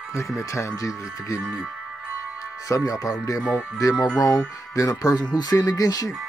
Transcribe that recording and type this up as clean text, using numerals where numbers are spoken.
Think how many times Jesus has forgiven you. Some of y'all probably did more wrong than a person who sinned against you.